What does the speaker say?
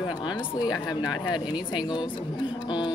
And honestly, I have not had any tangles.